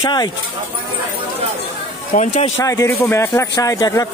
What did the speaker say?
60, 50, 60 এরকম, 1 লাখ 60, 1 লাখ।